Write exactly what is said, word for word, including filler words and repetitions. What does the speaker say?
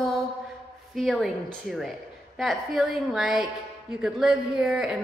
Feeling to it. That feeling like you could live here and